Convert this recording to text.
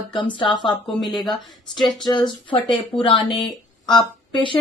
कम staff आपको मिलेगा, stretchers फटे पुराने, आप पेशेंट।